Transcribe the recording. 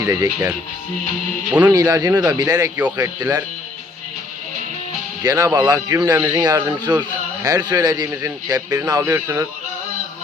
Gidecekler. Bunun ilacını da bilerek yok ettiler. Cenab-ı Allah cümlemizin yardımcısı olsun. Her söylediğimizin tedbirini alıyorsunuz.